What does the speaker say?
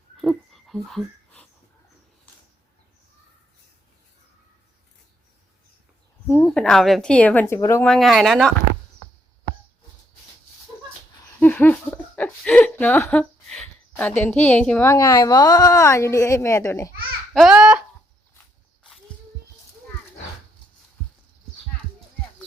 เพิ่นเอาเต็มที่ เพิ่นสิบ่ลงมาง่ายนะเนาะ เนาะ เอาเต็มที่ยังสิมาง่ายบ่ อยู่ดีไอ้แม่ตัวนี้ เออ